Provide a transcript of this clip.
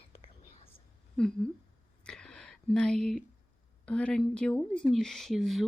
Угу. Найграндіозніші.